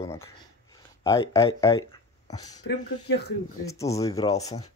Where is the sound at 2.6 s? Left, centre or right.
Left.